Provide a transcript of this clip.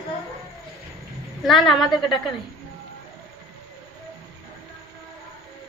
না না, আমাদেরকে ডাকে নাই।